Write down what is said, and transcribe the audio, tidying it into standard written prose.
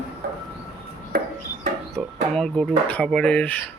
তো আমার গরুর খাবারের।